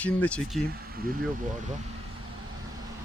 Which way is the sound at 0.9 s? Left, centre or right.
Right.